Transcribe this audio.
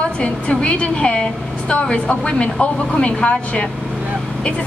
Important to read and hear stories of women overcoming hardship. It is